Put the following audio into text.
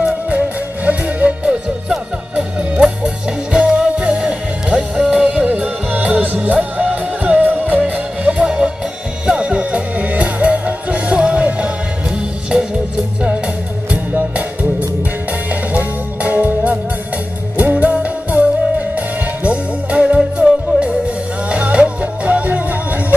伙，你的个性早就藏伫我的心肝底。爱做伙，就是爱当做伙，我的感情早就藏伫你的眼水底。人生的精彩有人陪，风雨的暗有人陪，用爱来做伙，风景这美丽。